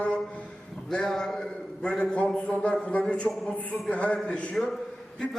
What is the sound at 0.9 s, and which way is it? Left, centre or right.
A man's voice, centre.